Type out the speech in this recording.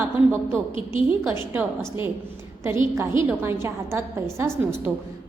आपण बघतो, कितीही कष्ट असले तरी काही लोकांच्या हातात पैसाच नसतो.